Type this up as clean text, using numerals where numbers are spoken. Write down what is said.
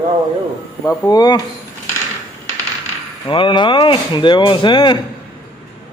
બાપુ, મારું નામ દેવો છે.